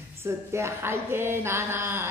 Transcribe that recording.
吸って吐いて7。